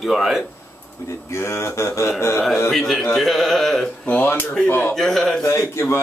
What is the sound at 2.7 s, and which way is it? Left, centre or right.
Speech, centre.